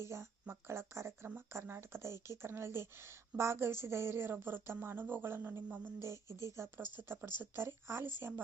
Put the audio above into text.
ಈಗ ಮಕ್ಕಳ ಕಾರ್ಯಕ್ರಮ ಕರ್ನಾಟಕದ ಏಕೀಕರಣದಲ್ಲಿ ಭಾಗವಹಿಸಿದ ಹಿರಿಯರೊಬ್ಬರು ತಮ್ಮ ಅನುಭವಗಳನ್ನು ನಿಮ್ಮ ಮುಂದೆ ಇದೀಗ ಪ್ರಸ್ತುತಪಡಿಸುತ್ತಾರೆ. ಆಲಿಸಿ ಎಂಬ.